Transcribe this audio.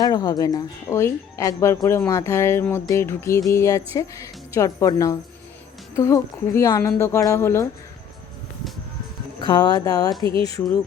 আর হবে না, ওই একবার করে মাথার মধ্যে ঢুকিয়ে দিয়ে যাচ্ছে, চটপট নাও। তো খুবই আনন্দ করা হলো, খাওয়া দাওয়া থেকে শুরু।